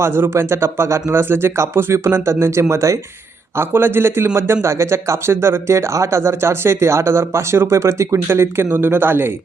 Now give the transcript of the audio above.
9,000 रुपयांचा टप्पा गाठणार असल्याचे कापूस विपणन तज्ज्ञांचे मत आहे. अकोला जिल्ह्यातील मध्यम धाग्याच्या कापसाचे दर थेट 8,400 ते 8,500 रुपये प्रति क्विंटल इतके नोंदवण्यात आले आहे.